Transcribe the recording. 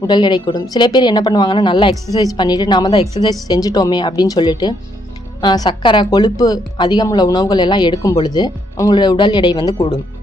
உடல் எடை கூடும். சில பேர் என்ன பண்ணுவாங்கன்னா, நல்லா எக்ஸசைஸ் பண்ணிவிட்டு நாம தான் எக்ஸசைஸ் செஞ்சுட்டோமே அப்படின்னு சொல்லிட்டு சர்க்கரை, கொழுப்பு அதிகமுள்ள உணவுகள் எல்லாம் எடுக்கும் பொழுது அவங்களோட உடல் எடை வந்து கூடும்.